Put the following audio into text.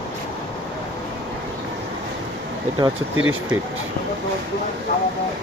এটা হচ্ছে 30 ফিট।